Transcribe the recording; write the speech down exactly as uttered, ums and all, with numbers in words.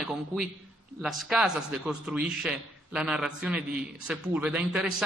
Con cui Las Casas decostruisce la narrazione di Sepúlveda. Interessante.